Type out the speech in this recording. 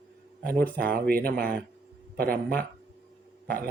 anussāvenamā paramaparamā.